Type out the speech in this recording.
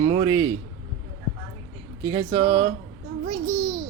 মুড়ি। কি খাইছো? বুড়ি।